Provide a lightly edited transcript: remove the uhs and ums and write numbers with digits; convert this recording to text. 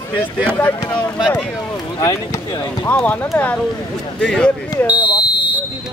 होइन कि त्यो होइन। भन न यार।